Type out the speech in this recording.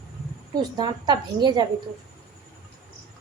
টুস, দাঁতটা ভেঙে যাবে তোর।